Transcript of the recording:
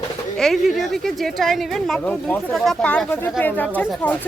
এই ভিডিও থেকে যেটাই নেবেন মাত্র 200 টাকা পার গজে পেয়ে যাচ্ছেন। ফলসের।